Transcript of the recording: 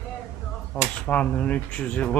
Osmanlı'nın 300 yıl.